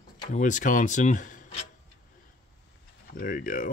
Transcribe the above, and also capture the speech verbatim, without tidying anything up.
in Wisconsin. There you go.